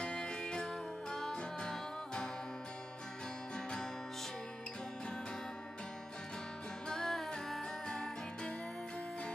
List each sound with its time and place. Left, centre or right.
0.0 s music: centre
6.9 s music: centre